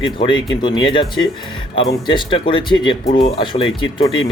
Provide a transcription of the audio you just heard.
ধরেই কিন্তু নিয়ে যাচ্ছি এবং চেষ্টা করেছি যে পুরো আসলে এই চিত্রটি।